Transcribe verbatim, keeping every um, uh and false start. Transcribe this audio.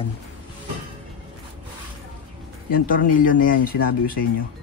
Yung tornilyo na yan, yung sinabi ko sa inyo.